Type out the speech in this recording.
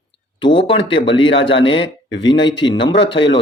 તો પણ તે બલિરાજાને વિનયથી નમ્ર થયેલો.